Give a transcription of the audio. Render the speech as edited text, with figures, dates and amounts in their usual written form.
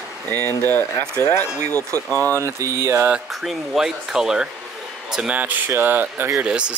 And after that, we will put on the cream white color to match, oh, here it is.